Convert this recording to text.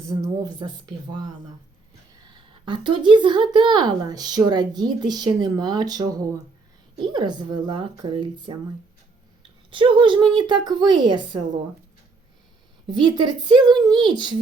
Знов заспівала. А тоді згадала, що радіти ще нема чого, і розвела крильцями. Чого ж мені так весело? Вітер цілу ніч.